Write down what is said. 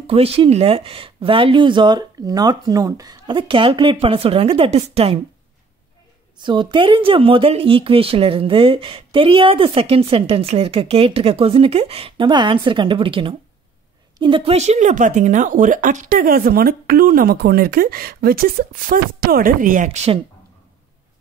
கொஷினில் values are not known, அதை calculate பண்ண சொல்கிறாங்க. That is time. So தெரிஞ்ச முதல் ஈக்குவேஷன்லேருந்து தெரியாத செகண்ட் சென்டென்ஸில் இருக்க கேட்டிருக்க கொஸ்டினுக்கு நம்ம ஆன்சர் கண்டுபிடிக்கணும். இந்த கொஷினில் பார்த்தீங்கன்னா ஒரு அட்டகாசமான க்ளூ நமக்கு ஒன்று இருக்குது, which is first order reaction.